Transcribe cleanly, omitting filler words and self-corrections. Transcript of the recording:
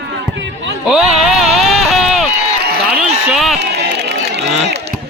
ও ও, ও, দারুণ শট।